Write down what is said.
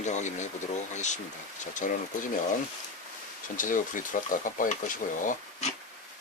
확인을 해보도록 하겠습니다. 자, 전원을 꽂으면 전체적으로 불이 들어왔다 깜빡일 것이고요.